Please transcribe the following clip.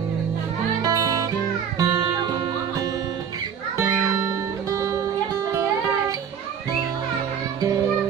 (no speech)